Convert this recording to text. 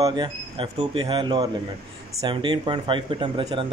आ गया, F2 पे है लोअर लिमिट, 17.5 पे टेम्परेचर अंदर।